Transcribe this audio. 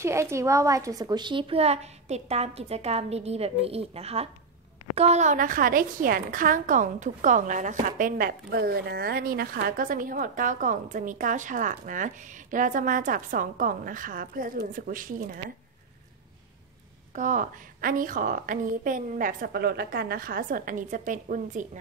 ชื่อ IG ว่า y.squishy เพื่อติดตามกิจกรรมดีๆ แบบนี้อีกนะคะ ก็เรานะคะได้เขียนข้างกล่องทุกกล่องแล้วนะคะ เป็นแบบเบอร์นะนี่นะคะ ก็จะมีทั้งหมด 9 กล่องจะมี 9 ฉลากนะ เดี๋ยวเราจะมาจับ 2 กล่องนะคะ เพื่อลุ้นสกุชี่นะ ก็อันนี้เป็นแบบสับปะรดละกันนะคะ ส่วนอันนี้จะเป็นอุนจินะ